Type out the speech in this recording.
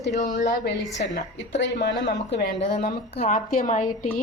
ത്തിനുള്ള വെളിച്ചെണ്ണ. ഇത്രയുമാണ് നമുക്ക് വേണ്ടത്. നമുക്ക് ആദ്യമായിട്ട് ഈ